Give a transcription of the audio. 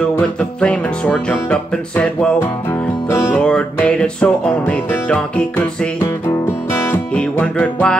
With the flaming sword jumped up and said, "Whoa." The Lord made it so only the donkey could see. He wondered why.